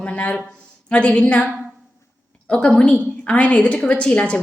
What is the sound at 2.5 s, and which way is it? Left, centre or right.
A woman's voice, centre.